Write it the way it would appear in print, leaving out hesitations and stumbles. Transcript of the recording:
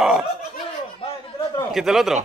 Quita el otro.